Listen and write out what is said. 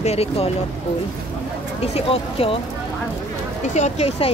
Very colorful. 18. 18 isa.